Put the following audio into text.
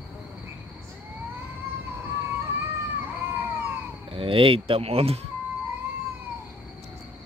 Eita, mundo.